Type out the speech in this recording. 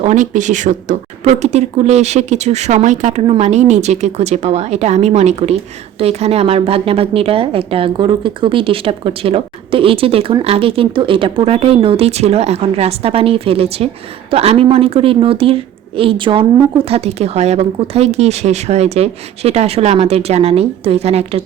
অনেক বেশি সত্য। প্রকৃতির কূলে এসে কিছু সময় কাটানো মানেই নিজেকে খুঁজে পাওয়া, এটা আমি মনে করি। তো এখানে আমার ভাগনা ভাগ্নিরা একটা গরুকে খুবই ডিস্টার্ব করছিল। তো এই যে দেখুন, আগে কিন্তু এটা পুরাটাই নদী ছিল, এখন রাস্তা বানিয়ে ফেলেছে। তো আমি মনে করি নদীর এই জন্ম কোথা থেকে হয় এবং কোথায় গিয়ে শেষ হয়ে যায় সেটা আসলে আমাদের জানা নেই। তো এখানে একটা